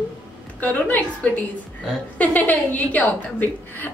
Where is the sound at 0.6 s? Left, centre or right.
Left.